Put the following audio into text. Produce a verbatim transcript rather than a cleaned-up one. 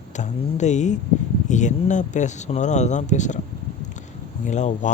தந்தை என்ன பேச சொன்னாரோ அதுதான் பேசுகிறேன், ஓகேங்களா?